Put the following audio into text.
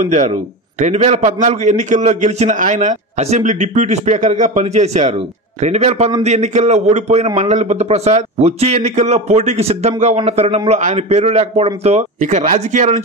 పొందారు. 2014 ఎన్నికల్లో గెలిచిన ఆయన అసెంబ్లీ డిప్యూటీ స్పీకర్గా పనిచేశారు. 2019 ఎన్నికల్లో ఓడిపోయిన మండలి బుద్ధప్రసాద్ వచ్చే ఎన్నికల్లో పోటీకి సిద్ధంగా ఉన్న తరుణంలో ఆయన పేరు లేకపోవడంతో ఇక రాజకీయాల నుంచి